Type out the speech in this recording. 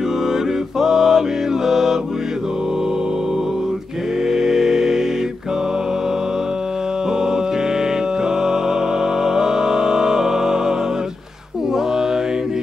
Sure to fall in love with old Cape Cod, oh Cape Cod. Winding.